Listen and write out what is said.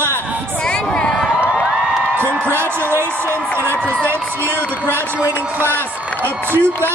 Congratulations, and I present to you the graduating class of 2000.